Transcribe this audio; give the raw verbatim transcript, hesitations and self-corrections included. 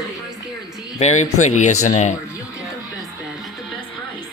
Very pretty, isn't it?